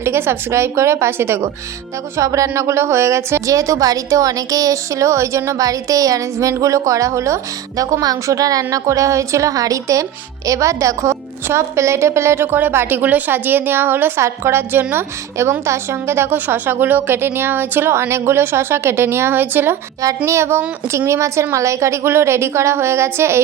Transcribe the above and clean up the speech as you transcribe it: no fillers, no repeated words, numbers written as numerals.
চ্যানেলটিকে সাবস্ক্রাইব করে পাশে থেকো। দেখো সব রান্নাগুলো হয়ে গেছে। যেহেতু বাড়িতে অনেকেই এসেছিলো, ওই জন্য বাড়িতে এই অ্যারেঞ্জমেন্টগুলো করা হলো। দেখো মাংসটা রান্না করা হয়েছিল হাঁড়িতে। এবার দেখো সব প্লেটে প্লেটে করে বাটিগুলো সাজিয়ে নেওয়া হলো সার্ভ করার জন্য, এবং তার সঙ্গে দেখো শশাগুলো কেটে নেওয়া হয়েছিল, অনেকগুলো শশা কেটে নেওয়া হয়েছিল। চাটনি এবং চিংড়ি মাছের মালাইকারিগুলো রেডি করা হয়ে গেছে। এই।